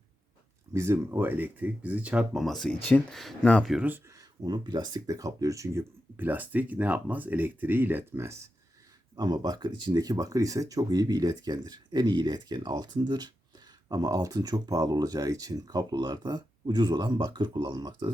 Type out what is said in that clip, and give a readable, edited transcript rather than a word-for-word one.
Bizim o elektrik bizi çarpmaması için ne yapıyoruz? Onu plastikle kaplıyoruz. Çünkü plastik ne yapmaz? Elektriği iletmez. Ama bakır, içindeki bakır ise çok iyi bir iletkendir. En iyi iletken altındır. Ama altın çok pahalı olacağı için kablolarda ucuz olan bakır kullanılmaktadır.